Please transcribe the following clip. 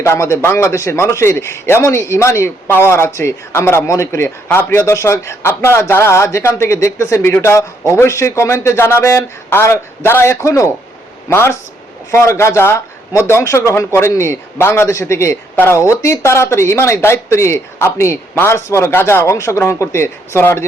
এটা আমাদের বাংলাদেশের মানুষের এমনই ইমানি পাওয়ার আছে আমরা মনে করি। হ্যাঁ প্রিয় দর্শক, আপনারা যারা যেখান থেকে দেখতেছেন ভিডিওটা অবশ্যই কমেন্টে জানাবেন। আর যারা এখনও মার্চ ফর গাজা মধ্যে অংশগ্রহণ করেননি বাংলাদেশে থেকে, তারা অতি তাড়াতাড়ি ইমানি দায়িত্ব নিয়ে আপনি মার্চ ফর গাজা অংশগ্রহণ করতে সোহরাওয়ার্দী।